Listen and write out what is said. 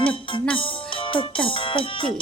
นึบนับก็จับก็จี